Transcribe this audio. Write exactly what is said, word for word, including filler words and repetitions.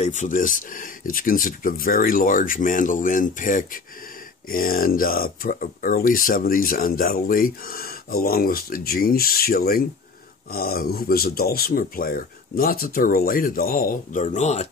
For this, it's considered a very large mandolin pick, and uh, early seventies undoubtedly, along with Gene Schilling, uh, who was a dulcimer player. Not that they're related at all, they're not.